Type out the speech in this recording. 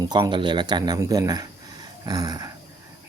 กล้องกันเลยละกันนะเพื่อนๆนะ